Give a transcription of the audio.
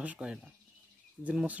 করে না। একজন।